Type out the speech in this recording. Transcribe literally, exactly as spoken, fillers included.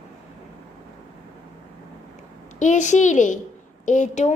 ഏഷ്യയിലെ ഏറ്റവും.